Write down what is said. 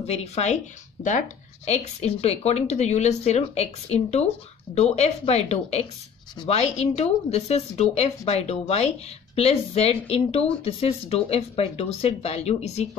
Verify that x into, according to the Euler's theorem, x into dou f by dou x, y into this is dou f by dou y, plus z into this is dou f by dou z value is equal.